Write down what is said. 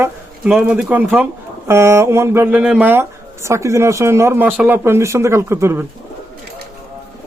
নর্মাদি confirm, Oman blood লাইনের মায়া, Psaki জেনারেশনের নর। মাশাল্লাহ, আপনার নিঃসন্দেহে কালেক্ট করতে পারবেন।